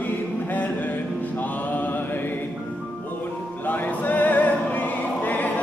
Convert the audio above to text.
Im hellen Schein und leise rief der